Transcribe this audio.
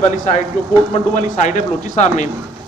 वाली साइड, जो कोटमंडू वाली साइड है बलूचिस्तान में।